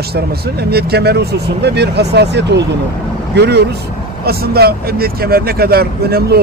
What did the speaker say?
Vatandaşlarımızın emniyet kemeri hususunda bir hassasiyet olduğunu görüyoruz. Aslında emniyet kemeri ne kadar önemli.